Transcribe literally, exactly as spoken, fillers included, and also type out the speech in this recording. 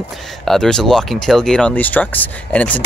Uh, there's a locking tailgate on these trucks, and it's an